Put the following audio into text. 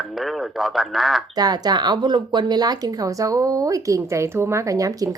เด้อจอบ้านนา จ้าจ้าเอาบ่รบกวนเวลากินข้าวซะโอ้ยเกรงใจโทรมาก็ยามกิน